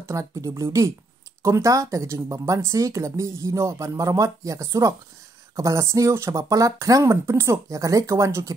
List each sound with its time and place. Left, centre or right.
0.0 s speech: right
6.5 s speech: right
7.0 s speech: right